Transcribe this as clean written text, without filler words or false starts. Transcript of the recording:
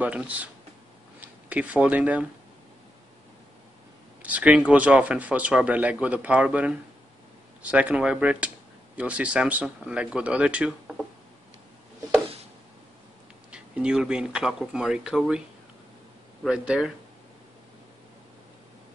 Buttons. Keep folding them. Screen goes off and first vibrate, let go the power button. Second vibrate, you'll see Samsung, and let go the other two. And you will be in ClockworkMod Recovery right there.